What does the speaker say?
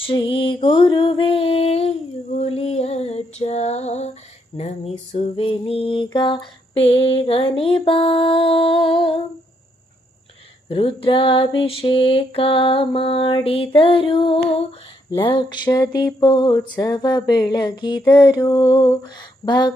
ಶ್ರೀ ಗುರುವೇ ಹುಲಿಯಜ್ಜ, ನಮಿಸುವೆ ನೀಗ ಬೇಗನೆ ಬಾ. ರುದ್ರಾಭಿಷೇಕ ಮಾಡಿದರು, ಲಕ್ಷ ದೀಪೋತ್ಸವ ಬೆಳಗಿದರು.